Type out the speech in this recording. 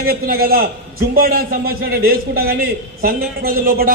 చెప్తున్నా కదా, Zumba dance సంబంధించినటువంటి వేసుకుంటా కానీ సంఘ ప్రజల లోపల.